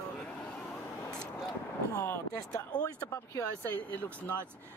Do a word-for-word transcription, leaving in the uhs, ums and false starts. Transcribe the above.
Oh, that's the always the barbecue. I say it looks nice.